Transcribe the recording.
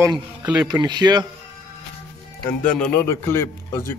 One clip in here, and then another clip, as you